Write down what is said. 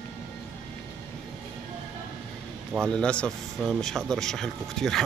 طبعا للأسف مش هقدر أشرح لكم كتير.